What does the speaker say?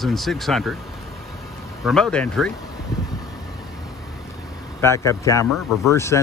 600. Remote entry. Backup camera, reverse